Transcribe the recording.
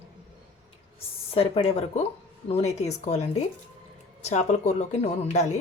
సరిపడే వరకు నూనె అయితే వేసుకోవాలండి. చేపల కూరలోకి నూనె ఉండాలి.